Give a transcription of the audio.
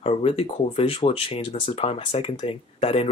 A really cool visual change, and this is probably my second thing that Android